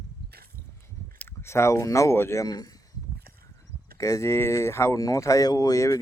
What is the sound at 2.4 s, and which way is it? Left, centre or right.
Speech, left.